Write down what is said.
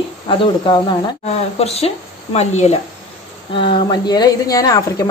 അത് കൊടുക്കാവുന്നതാണ്. കുറച്ച് മല്ലിയില ഇത് ഞാൻ ആഫ്രിക്കൻ